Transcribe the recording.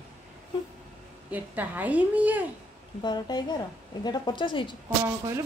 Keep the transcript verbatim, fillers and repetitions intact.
ଏ time ଇଏ ବାରଟା ଏଗାର, ଏଗାରଟା ପଚାଶ ହେଇଛି। କ'ଣ କହିଲୁ?